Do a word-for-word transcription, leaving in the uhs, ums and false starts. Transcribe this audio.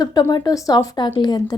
Tomato soft ಆಗಲಿ ಅಂತ.